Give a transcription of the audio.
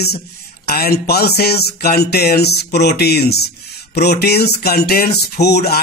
And pulses contains proteins. Proteins contains food.